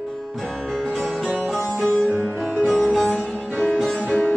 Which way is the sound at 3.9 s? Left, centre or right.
Centre.